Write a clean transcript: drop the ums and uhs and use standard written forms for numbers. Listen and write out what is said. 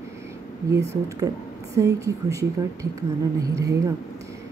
ये सोचकर सई की खुशी का ठिकाना नहीं रहेगा।